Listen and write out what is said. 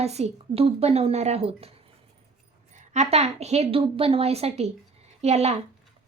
वासिक धूप बनवणार आहोत. आता हे धूप बनवायसाठी याला.